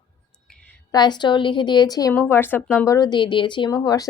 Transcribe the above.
প্রাইসটাও লিখে দিয়েছি, ইমো হোয়াটসঅ্যাপ নাম্বারও দিয়ে দিয়েছি। Imo WhatsApp.